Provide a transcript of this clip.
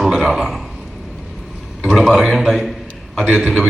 ഉള്ള ഒരാളാണ്. ഇവിടെ പറയണ്ടായി, അദ്ദേഹത്തിന്റെ.